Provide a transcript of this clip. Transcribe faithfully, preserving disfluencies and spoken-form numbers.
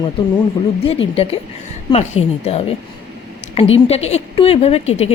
মতো নুন হলুদ দিয়ে ডিমটাকে মাখিয়ে নিতে হবে। ডিমটাকে একটু এভাবে কেটে।